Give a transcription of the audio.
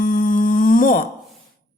Мо.